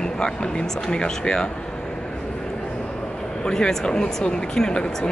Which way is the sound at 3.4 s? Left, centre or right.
Centre.